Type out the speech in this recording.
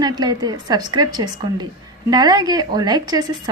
నట్లయితే సబ్స్క్రైబ్ చేసుకోండి అండ్ అలాగే ఓ లైక్ చేసి.